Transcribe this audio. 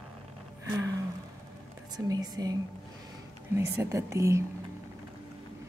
Wow, that's amazing. And they said that the